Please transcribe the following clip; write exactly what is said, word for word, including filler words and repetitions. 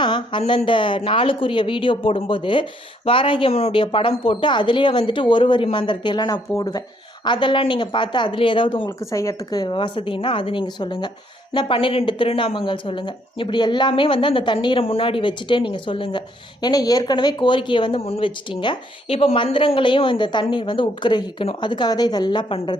அந்தந்த நாளுக்குரிய வீடியோ போடும்போது வாராகி அம்மனுடைய படம் போட்டு அதுலேயே வந்துட்டு ஒரு வரி மந்திரத்தையெல்லாம் நான் போடுவேன். அதெல்லாம் நீங்கள் பார்த்து அதில் ஏதாவது உங்களுக்கு செய்யறதுக்கு வசதின்னா அது நீங்கள் சொல்லுங்கள். இல்லை பன்னிரெண்டு திருநாமங்கள் சொல்லுங்கள். இப்படி எல்லாமே வந்து அந்த தண்ணீரை முன்னாடி வச்சுட்டே நீங்கள் சொல்லுங்கள். ஏன்னா ஏற்கனவே கோரிக்கையை வந்து முன் வச்சிட்டிங்க. இப்போ மந்திரங்களையும் இந்த தண்ணீர் வந்து உட்கிரகிக்கணும். அதுக்காக தான் இதெல்லாம் பண்ணுறது.